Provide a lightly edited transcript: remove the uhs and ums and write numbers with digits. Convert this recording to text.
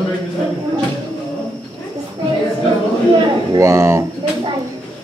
Wow.